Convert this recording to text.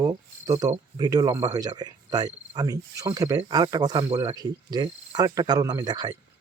তত ভিডিও লম্বা হয়ে যাবে, তাই আমি সংক্ষেপে আরেকটা কথা আমি বলে রাখি যে আরেকটা কারণ আমি দেখাই।